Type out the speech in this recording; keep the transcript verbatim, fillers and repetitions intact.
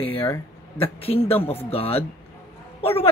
The kingdom of God, or what?